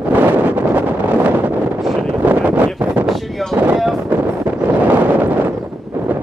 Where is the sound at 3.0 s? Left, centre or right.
Centre.